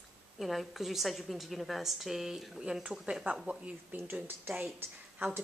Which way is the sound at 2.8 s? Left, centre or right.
Right.